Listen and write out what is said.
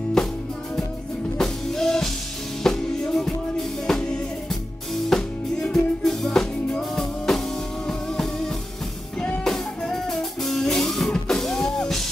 My love's a failure. Well, you're a wanted man. Yeah, everybody knows. Yeah.